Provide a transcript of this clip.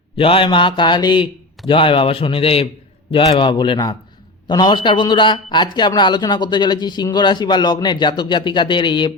জয় মা কালী, জয় বাবা শনিদেব, জয় বাবা ভোলেনাথ। তো নমস্কার বন্ধুরা, আজকে আমরা আলোচনা করতে চলেছি সিংহ রাশি বা লগ্নের জাতক জাতিকাদের এই।